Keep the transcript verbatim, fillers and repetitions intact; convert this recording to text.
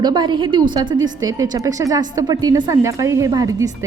भारी हे दिवसाचं दिसते, त्याच्यापेक्षा जास्त पटीनं संध्याकाळी हे भारी दिसते.